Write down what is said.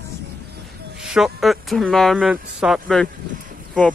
Shut at the moment, sadly, for